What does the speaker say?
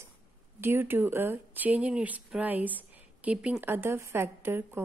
due to a change in its price, keeping other factor.